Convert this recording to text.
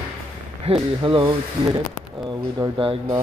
Hey, hello, it's me again with our diagnostic.